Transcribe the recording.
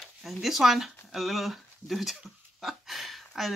And this one, a little doodle. I